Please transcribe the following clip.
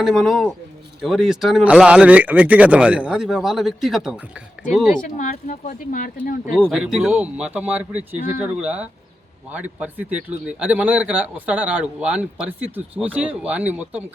మనం ఎవరి ఇష్టాన్ని మనం అలా వాళ్ళ వ్యక్తిగతం అది. అది వాళ్ళ వ్యక్తిగతం. ఇప్పుడు జనరేషన్ మారుతున్న కొద్దీ మారుతూనే ఉంటారు. ఇప్పుడు మరి ఇప్పుడు మత మార్పిడి చేసేటోడు కూడా వాడి పరిస్థితి ఎట్లుంది, అదే మన దగ్గర వస్తాడా రాడు, వాని పరిస్థితి చూసి వాడిని మొత్తం.